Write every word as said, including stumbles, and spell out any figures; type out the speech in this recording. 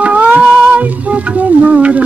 सुकुमार।